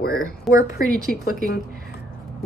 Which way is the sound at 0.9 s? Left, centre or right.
Right.